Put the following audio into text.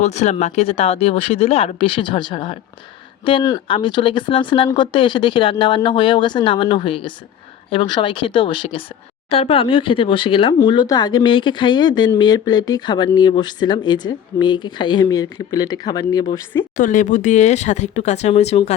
বলছিলাম মাকে যে তাওয়া দিয়ে বসিয়ে দিলে আরও বেশি ঝরঝরা হয়। দেন আমি চলে গেছিলাম স্নান করতে, এসে দেখি রান্না বান্না হয়েও গেছে, নামানো হয়ে গেছে এবং সবাই খেতেও বসে গেছে। তারপর আমিও খেতে বসে গেলাম। মূলত আগে মেয়েকে খাইয়ে দেন মেয়ের প্লেটেই খাবার নিয়ে বসছিলাম। এই যে মেয়েকে খাইয়ে মেয়ের প্লেটে খাবার নিয়ে বসছি। তো লেবু দিয়ে সাথে একটু কাঁচামরিচ এবং